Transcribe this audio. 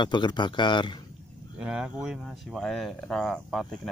Bakar-bakar. Ya kuwi, Mas, iwake ra pati kena.